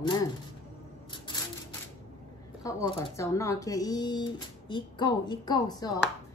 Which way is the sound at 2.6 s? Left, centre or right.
Centre.